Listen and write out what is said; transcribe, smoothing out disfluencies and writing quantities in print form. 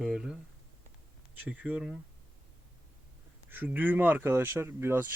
Şöyle. Çekiyor mu? Şu düğme arkadaşlar biraz.